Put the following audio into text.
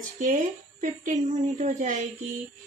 के 15 मिनट हो जाएगी।